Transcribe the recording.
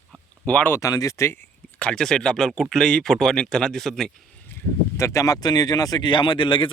वाढ होताना दिसते. खालच्या साईडला आपल्याला कुठलंही फुटवा निघताना दिसत नाही. तर त्यामागचं नियोजन असं की यामध्ये लगेच.